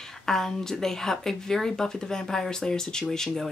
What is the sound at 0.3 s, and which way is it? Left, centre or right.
Speech, centre.